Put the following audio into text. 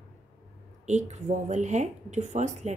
एक वॉवल है जो फर्स्ट लेटर।